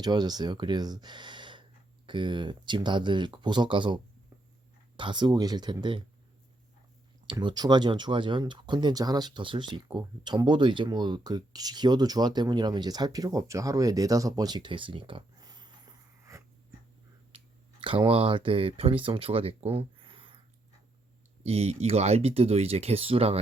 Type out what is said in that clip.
좋아졌어요. 그래서 지금 다들 보석 가속 다 쓰고 계실 텐데 뭐 추가 지원 콘텐츠 하나씩 더 쓸 수 있고, 전보도 이제 뭐 그 기여도 주화 때문이라면 이제 살 필요가 없죠. 하루에 네다섯 번씩 됐으니까. 강화할 때 편의성 추가됐고, 이거 알비트도 이제 개수랑.